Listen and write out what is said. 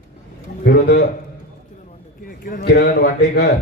विरुद्ध किरण वाटेकर.